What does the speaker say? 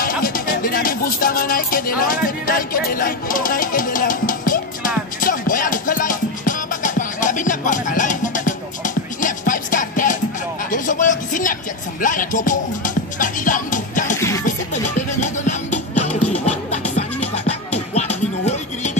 Den na mi busta man, Nike de line, Nike de line, Nike de line. Some boy I look alike. Abi nep alike. Nep vibes kartel. Don't so boy you see nep check some blind. Chobo.